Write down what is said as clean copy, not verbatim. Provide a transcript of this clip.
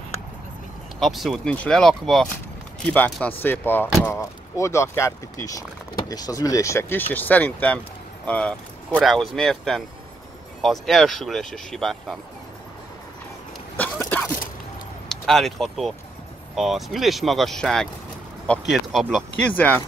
Abszolút nincs lelakva, hibátlan szép a oldalkárpit is, és az ülések is, és szerintem a korához mérten az első ülés is hibátlan. Állítható az ülésmagasság, a két ablak kézzel.